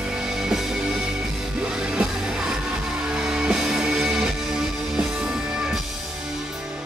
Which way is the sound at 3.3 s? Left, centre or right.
Centre.